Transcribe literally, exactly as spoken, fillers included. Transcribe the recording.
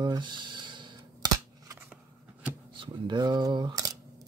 Swindell.